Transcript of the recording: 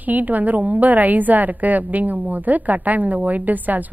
Heat வந்து ரொம்ப ரைஸாக இருக்குது அப்படிங்கும்போது கட்டாயம் இந்த ஒயிட் டிஸ்சார்ஜ்.